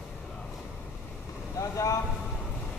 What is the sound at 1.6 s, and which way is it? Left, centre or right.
Vehicle, left.